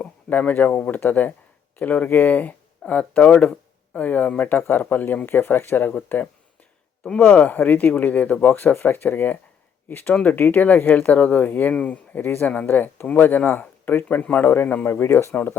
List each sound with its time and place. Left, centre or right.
0.0 s speech: left
3.9 s speech: left
7.2 s speech: left
11.7 s speech: left
12.1 s speech: left
14.4 s a man's voice: left